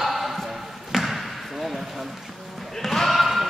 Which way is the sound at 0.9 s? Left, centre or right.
Centre.